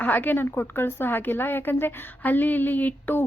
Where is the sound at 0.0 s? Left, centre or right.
Left.